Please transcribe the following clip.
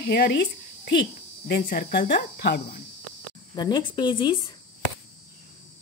Hair is thick. Then circle the third one. The next page is.